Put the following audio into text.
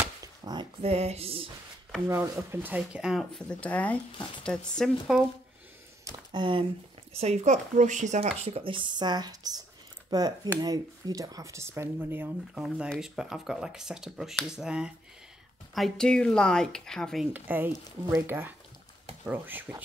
like this and roll it up and take it out for the day. That's dead simple. So you've got brushes. I've actually got this set, but you know, you don't have to spend money on those, but I've got like a set of brushes there. I do like having a rigger brush, which